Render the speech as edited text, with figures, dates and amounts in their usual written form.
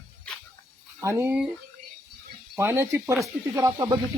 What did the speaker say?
आणि पाण्याची परिस्थिती जर आता बघितली.